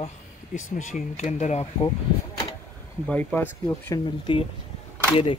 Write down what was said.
इस मशीन के अंदर आपको बाईपास की ऑप्शन मिलती है। ये देख।